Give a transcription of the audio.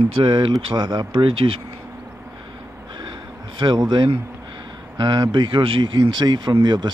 And it looks like that bridge is filled in because you can see from the other